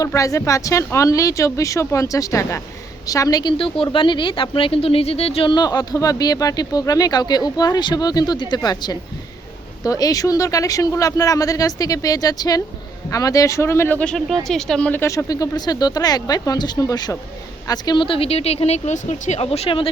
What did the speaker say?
প্রাইসে পাচ্ছেন অনলি 2450 টাকা। সামনে কিন্তু কোরবানির ঈদ, আপনারা কিন্তু নিজেদের জন্য অথবা বিয়ে পার্টি প্রোগ্রামে কাউকে উপহার হিসেবেও কিন্তু দিতে পারছেন। তো এই সুন্দর কালেকশনগুলো আপনারা আমাদের কাছ থেকে পেয়ে যাচ্ছেন। আমাদের শোরুমের লোকেশনটা হচ্ছে ইস্টার্ন মল্লিকা শপিং কমপ্লেক্সের দোতলা 1/50 নম্বর শপ। আজকের মতো ভিডিওটি এখানেই ক্লোজ করছি। অবশ্যই আমাদের।